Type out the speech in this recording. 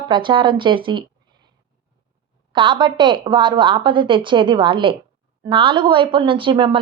ప్రచారం చేసి కాబట్టే వారు ఆపద తెచ్చేది వాళ్ళే. నాలుగు వైపుల నుంచి మిమ్మల్ని.